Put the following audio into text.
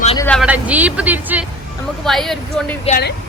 മനുത് അവിടെ ജീപ്പ് തിരിച്ച് നമുക്ക് വഴി ഒരുക്കിക്കൊണ്ടിരിക്കുകയാണ്.